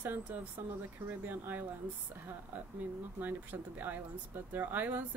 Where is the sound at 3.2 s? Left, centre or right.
Right.